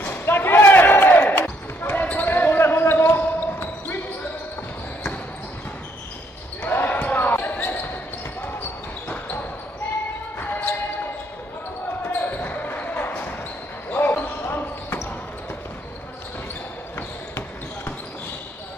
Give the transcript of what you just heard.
Tak jest! Lewo, lewo, lewo!